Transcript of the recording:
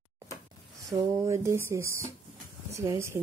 So this guys can.